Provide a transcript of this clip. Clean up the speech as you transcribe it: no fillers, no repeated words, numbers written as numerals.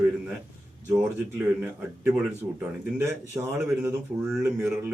വരുന്ന ജോർജറ്റിൽ വരുന്ന അടിപൊളി ഒരു സൂട്ടാണ്. ഇതിന്റെ ഷാള് വരുന്നതും ഫുള്ള് മിററിൽ.